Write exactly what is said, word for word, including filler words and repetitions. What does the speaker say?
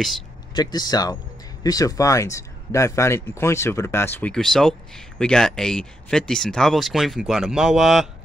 Check this out. Here's some finds that I found in coins over the past week or so. We got a fifty centavos coin from Guatemala.